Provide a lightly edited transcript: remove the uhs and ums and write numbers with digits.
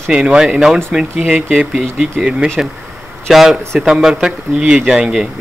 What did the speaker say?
ने अनाउंसमेंट की है कि पीएचडी के एडमिशन 4 सितंबर तक लिए जाएंगे।